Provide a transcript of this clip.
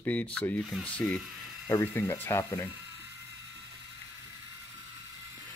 Speed so you can see everything that's happening.